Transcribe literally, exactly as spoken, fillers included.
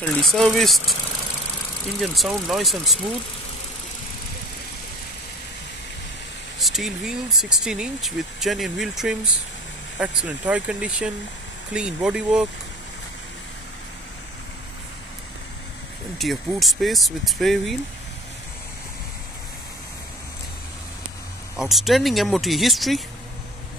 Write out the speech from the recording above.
Recently serviced, engine sound nice and smooth. Steel wheels sixteen inch with genuine wheel trims, excellent tire condition, clean bodywork, plenty of boot space with spare wheel. Outstanding M O T history.